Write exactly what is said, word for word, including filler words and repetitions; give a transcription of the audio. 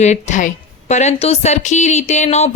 થાય, પરંતુ સરખી રીતે ન.